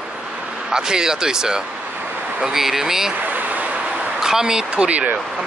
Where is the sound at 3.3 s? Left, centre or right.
Right.